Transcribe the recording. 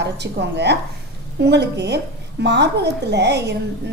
அரைச்சிக்கோங்க. உங்களுக்கு மார்பகத்தில்.